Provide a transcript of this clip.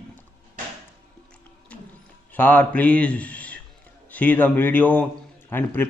Sir, please see the video and prepare.